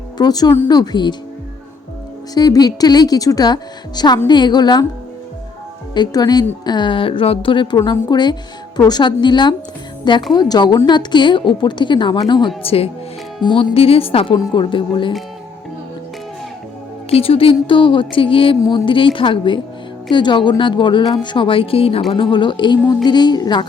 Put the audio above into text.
প্রচণ্ড ভিড়। সেই ভিড় ঠেলেই কিছুটা সামনে এগোলাম, একটুখানি রথ ধরে প্রণাম করে প্রসাদ নিলাম। দেখো জগন্নাথকে ওপর থেকে নামানো হচ্ছে, মন্দিরে স্থাপন করবে বলে। কিছুদিন তো হচ্ছে গিয়ে মন্দিরেই থাকবে, তো জগন্নাথ বলরাম সবাইকেই নামানো হলো, এই মন্দিরেই রাখা।